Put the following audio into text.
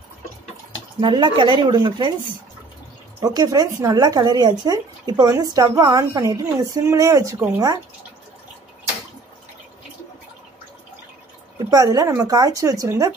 நல்லா கிளறி விடுங்க friends. Okay friends, நல்லா கிளறியாச்சு. இப்போ வந்து ஸ்டவ்வை ஆன் பண்ணிவிட்டு நீங்கள் சிம்லேயே வச்சுக்கோங்க. இப்போ அதில் நம்ம காய்ச்சி வச்சுருந்த